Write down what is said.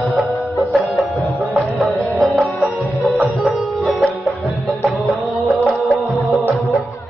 संगम है। ये बंधन तो।